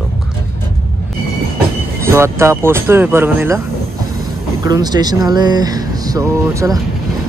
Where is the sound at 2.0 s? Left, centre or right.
Centre.